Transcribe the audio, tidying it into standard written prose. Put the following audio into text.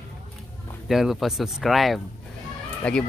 Jangan lupa subscribe. Lagi.